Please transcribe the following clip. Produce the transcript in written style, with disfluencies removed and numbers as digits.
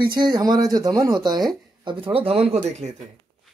पीछे हमारा जो धमन होता है, अभी थोड़ा धमन को देख लेते हैं।